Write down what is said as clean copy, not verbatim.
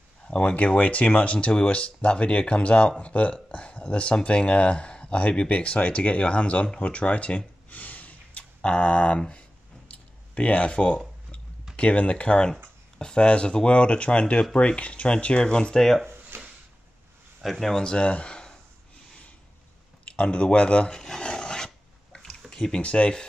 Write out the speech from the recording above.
I won't give away too much until we watch that video comes out, but there's something I hope you'll be excited to get your hands on, or try to. But yeah, I thought, given the current affairs of the world, I'd try and do a break, try and cheer everyone's day up. I hope no one's under the weather, keeping safe.